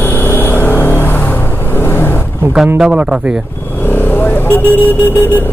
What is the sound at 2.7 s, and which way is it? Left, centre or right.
Speech, centre.